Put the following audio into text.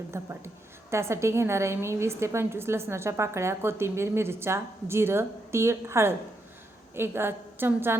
धपाटे. त्यासाठी घेणार आहे मी 20 ते 25 लसणाच्या पाकळ्या, कोथिंबीर, मिरच्या, जिरं, तीळ, हळद, एक चमचा.